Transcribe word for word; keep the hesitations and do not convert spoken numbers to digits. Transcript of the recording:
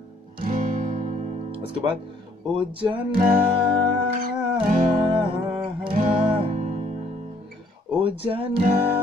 उसके बाद ओ जाना ओ जाना।